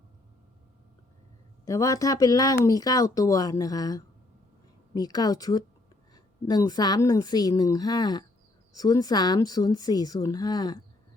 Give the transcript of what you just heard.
แต่ว่าถ้าเป็นล่างมี9ตัวนะคะ มี9ชุด 13 14 15 03 04 05